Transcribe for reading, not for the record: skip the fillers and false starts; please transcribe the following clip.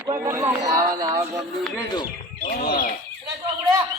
આવા ને આવા ગામની ઉભેટો.